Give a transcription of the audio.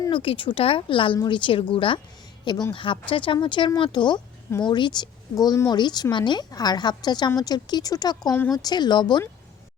কিছুটা লাল মরিচের গুঁড়া এবং হাফ চা চামচের মতো মরিচ, গোলমরিচ মানে, আর হাফ চা চামচের কিছুটা কম হচ্ছে লবণ।